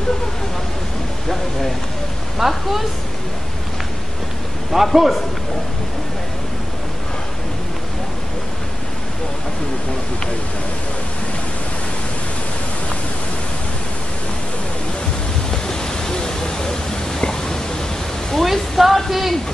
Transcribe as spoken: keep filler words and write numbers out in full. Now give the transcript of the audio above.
Ja, ja, ja. Markus? Markus! Who is starting?